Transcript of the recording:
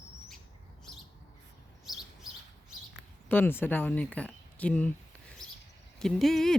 ต้นสะเดานี่ก็กินดี